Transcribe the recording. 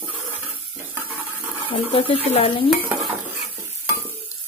हल्का से चला लेंगे।